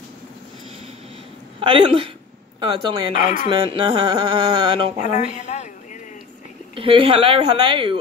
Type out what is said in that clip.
I didn't. Oh, it's only an announcement. I don't want to. Hello, hello. It is. Hello, hello.